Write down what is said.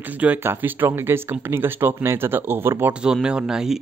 जो है काफी स्ट्रॉन्ग है गाइस। कंपनी का स्टॉक ना ज़्यादा ओवरबॉट जोन में और ना ही।